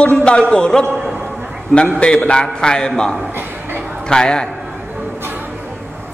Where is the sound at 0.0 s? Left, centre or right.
Left.